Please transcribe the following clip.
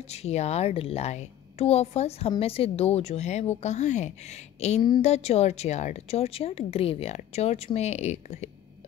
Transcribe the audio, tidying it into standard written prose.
Yard lie. Two of us, हम में से दो जो हैं वो कहाँ हैं? In the churchyard, churchyard graveyard, church में एक।